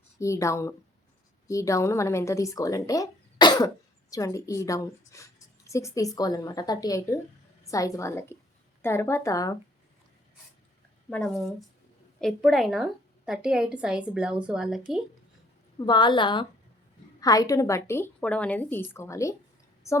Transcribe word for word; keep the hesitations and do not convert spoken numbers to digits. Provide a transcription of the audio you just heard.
ఈ డౌన్ ఈ డౌన్ మనం ఎంత తీసుకోవాలంటే చూడండి, ఈ డౌన్ సిక్స్ తీసుకోవాలన్నమాట thirty eight size వాళ్ళకి. తర్వాత మనము ఎప్పుడైనా thirty eight size blouse వాళ్ళకి వాళ్ళ హైటును బట్టి పొడవు అనేది తీసుకోవాలి. సో.